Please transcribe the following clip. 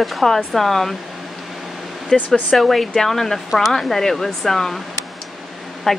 Because this was so weighed down in the front that it was like